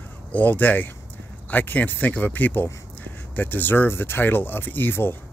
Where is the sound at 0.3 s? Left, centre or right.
Left.